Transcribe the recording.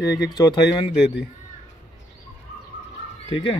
एक एक चौथाई मैंने दे दी, ठीक है।